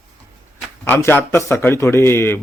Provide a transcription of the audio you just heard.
आमच्या आत्ताच सकाळी थोडे.